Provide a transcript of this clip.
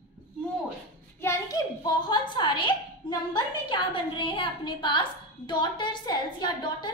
मोर, यानी कि बहुत सारे नंबर में क्या बन रहे हैं अपने पास, डॉटर सेल्स या डॉटर।